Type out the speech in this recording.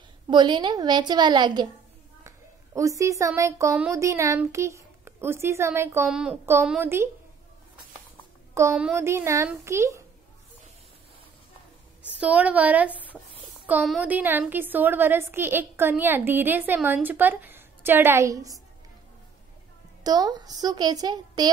બોલીને વેચવા લાગ્યા. उसी समय कौमुदी नाम की 16 वर्ष की एक कन्या धीरे से मंच पर चढ़ आई. તો શું કે છે તે?